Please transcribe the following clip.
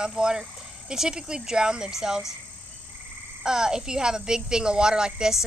Of water. They typically drown themselves. If you have a big thing of water like this.